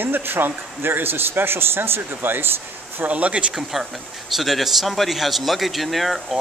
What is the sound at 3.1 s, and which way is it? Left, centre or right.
Speech, right.